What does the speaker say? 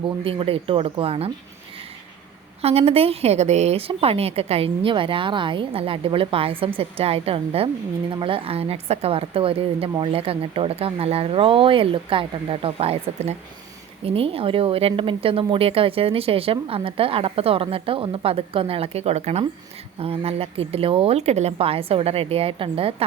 ബൂന്തിയും കൂടെ ഇട്ട് കൊടുക്കുവാണ്. അങ്ങനെ ഏകദേശം പണിയൊക്കെ കഴിഞ്ഞ് വരാറായി. നല്ല അടിപൊളി പായസം സെറ്റായിട്ടുണ്ട്. ഇനി നമ്മൾ നട്ട്സൊക്കെ വറുത്ത് കോരി ഇതിന്റെ മുകളിലേക്ക് അങ്ങോട്ട് കൊടുക്കാം. നല്ല റോയൽ ലുക്കായിട്ടുണ്ട് കേട്ടോ പായസത്തിന്. ഇനി ഒരു 2 മിനിറ്റ് ഒന്ന് മൂടിയൊക്കെ വെച്ചതിന് ശേഷം എന്നിട്ട് അടപ്പ് തുറന്നിട്ട് ഒന്ന് പതുക്കെ ഒന്ന് ഇളക്കി കൊടുക്കണം. നല്ല കിടിലോൽ കിടിലം പായസം ഇവിടെ റെഡിയായിട്ടുണ്ട്.